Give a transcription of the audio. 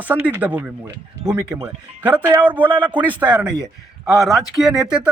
संदिग्ध भूमिकेमुळे खरं तर यावर बोलायला कोणीच तयार नाही आहे. राजकीय नेते तर.